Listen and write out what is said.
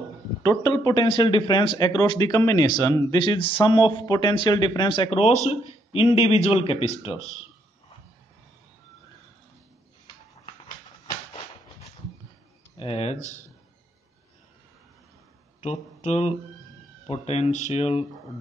Total potential difference across the combination, this is sum of potential difference across individual capacitors. As total potential